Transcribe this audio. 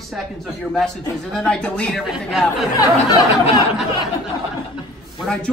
Seconds of your messages, and then I delete everything after. When I